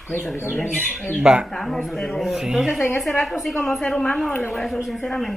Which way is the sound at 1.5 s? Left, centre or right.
Centre.